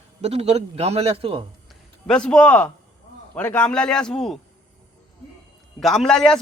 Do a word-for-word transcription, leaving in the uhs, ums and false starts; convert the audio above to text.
বে তুমি ঘরে গামলা নিয়ে আসতে গো। বেশ বো, ওরে গামলা লিয়ে আসবু, গামলা লিয়ে।